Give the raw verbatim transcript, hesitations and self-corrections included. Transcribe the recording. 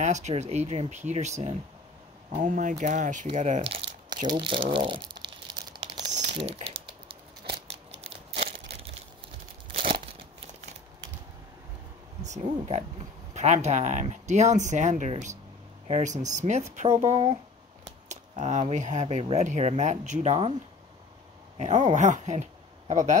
Masters, Adrian Peterson. Oh my gosh, we got a Joe Burrow. Sick. Let's see. Ooh, we got primetime. Deion Sanders. Harrison Smith, Pro Bowl. Uh, we have a red here, Matt Judon. And oh, wow. And how about that?